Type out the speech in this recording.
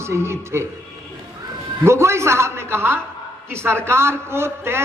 से ही थे। गोगोई साहब ने कहा कि सरकार को तय